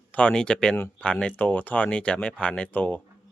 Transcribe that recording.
ท่อนี้จะเป็นผ่านไนโตรท่อนี้จะไม่ผ่านไนโตร